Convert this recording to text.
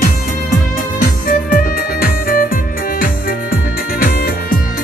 (no speech)